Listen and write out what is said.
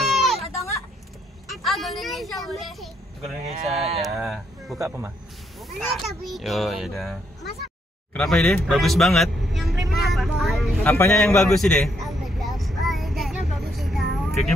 Atau enggak? Ah, Golden Geisha boleh. Golden Geisha ya. Buka apa, Ma? Yo, ya udah. Kenapa ini? Bagus banget. Yang krimnya apa? Apanya yang bagus ini? Cake-nya bagus. Cake-nya.